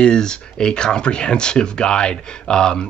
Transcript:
Is a comprehensive guide.